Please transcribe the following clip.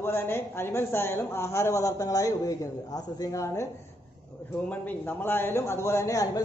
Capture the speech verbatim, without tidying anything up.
അതുപോലെ തന്നെ അനിമൽസ് ആയാലും ആഹാര പദാർത്ഥങ്ങളായി ഉപയോഗിക്കുന്നത്. ആ സസ്യങ്ങളാണ് ഹ്യൂമൻ ബീങ് നമ്മളായാലും അതുപോലെ തന്നെ അനിമൽസ്.